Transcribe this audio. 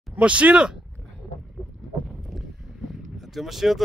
Машина! Ето е машината.